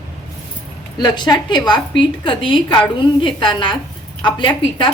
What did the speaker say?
लक्षात ठेवा, पीठ कधीही काढून घेताना आपल्या पिठा